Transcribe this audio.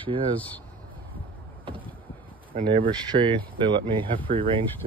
She is. My neighbor's tree, they let me have free range to.